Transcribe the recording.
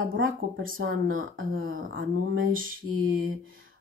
Colabora cu o persoană anume și